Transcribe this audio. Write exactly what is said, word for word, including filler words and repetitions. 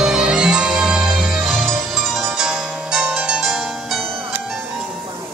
(no speech)